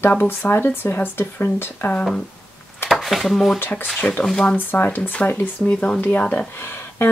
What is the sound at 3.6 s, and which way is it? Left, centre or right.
Speech, left.